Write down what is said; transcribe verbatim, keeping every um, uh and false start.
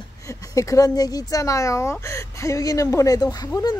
그런 얘기 있잖아요. 다육이는 보내도 화분은